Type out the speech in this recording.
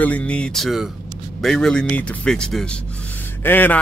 They really need to fix this. And I